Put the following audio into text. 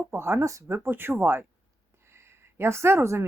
Погано себе почувають. Я все розумію.